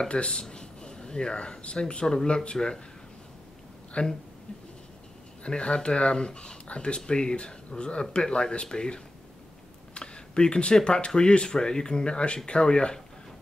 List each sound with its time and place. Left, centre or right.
0.1 s speech: left
0.4 s speech: left
4.0 s speech: left
5.4 s speech: left